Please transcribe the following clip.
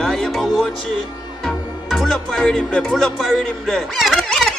I am a watching. Pull up a rhythm there, pull up a rhythm there.